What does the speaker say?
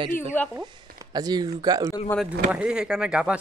বিহু আকৌ। আজি উৰুকা মানে দুমাহী, সেইকাৰণে গা পা।